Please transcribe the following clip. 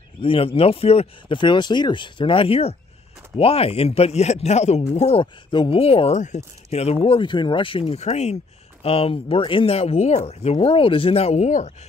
You know, no fear, the fearless leaders, they're not here. Why? But yet now the war, you know, the war between Russia and Ukraine, we're in that war. The world is in that war.